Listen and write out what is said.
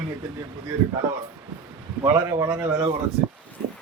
അലുമിനിയത്തിന്റെയും പുതിയൊരു കലവറ വളരെ വളരെ വില കുറച്ച്.